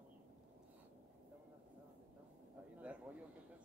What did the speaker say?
Ahí el arroyo, ¿qué es?